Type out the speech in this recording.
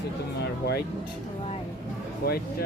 তোমার হোয়াইট। হোয়াইটটা।